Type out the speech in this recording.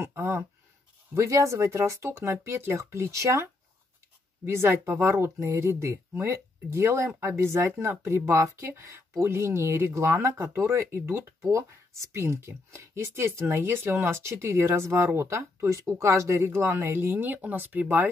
Вывязывать росток на петлях плеча, вязать поворотные ряды, мы делаем обязательно прибавки по линии реглана, которые идут по спинке. Естественно, если у нас 4 разворота, то есть у каждой регланной линии у нас прибавится.